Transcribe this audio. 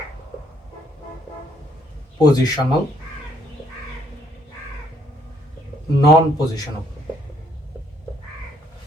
Positional, non positional.